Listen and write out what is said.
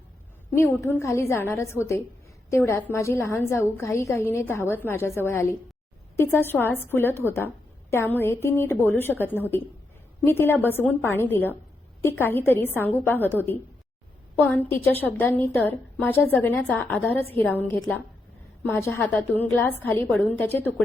मी उठून खाली जाणारच होते, तेवढ्यात माझी लहान जाऊ घाईघाईने धावत माझ्याजवळ आली. तिचा श्वास फुलत होता, त्यामुळे ती नीट बोलू शकत नव्हती. मी तिला बसवून पाणी दिलं. ती काहीतरी सांगू पाहत होती, पण तिच्या शब्दांनी तर माझ्या जगण्याचा आधारच हिरावून घेतला. माझ्या हातातून ग्लास खाली पडून त्याचे तुकडे.